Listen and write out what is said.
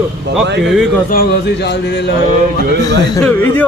કેવી ઘસાઘસી ચાલતી. વિડીયો.